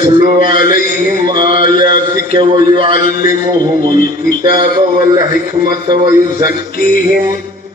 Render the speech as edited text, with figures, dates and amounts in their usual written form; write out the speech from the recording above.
يتلو عليهم آياتك ويعلمهم الكتاب والحكمة ويزكيهم.